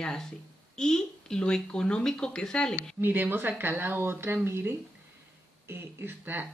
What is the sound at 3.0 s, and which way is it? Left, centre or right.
Speech, right.